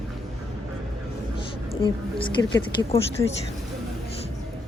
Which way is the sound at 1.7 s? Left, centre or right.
Centre.